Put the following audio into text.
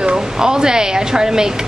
All day I try to make